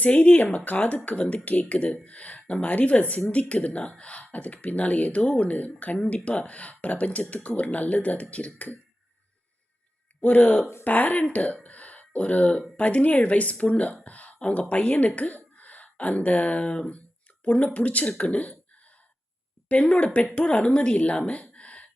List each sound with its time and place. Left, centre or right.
0.0 s speech: left
10.2 s speech: left
14.0 s a sound: left
14.5 s speech: left
19.6 s speech: left
21.5 s a sound: left